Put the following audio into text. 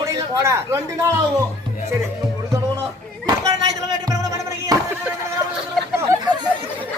போடா. 2 நாள் ஆகும். சரி. ஒரு தடவை.